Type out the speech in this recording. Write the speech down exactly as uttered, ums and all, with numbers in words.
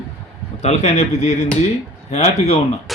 తలకాయ నొప్పి తీరింది, హ్యాపీగా ఉన్నా.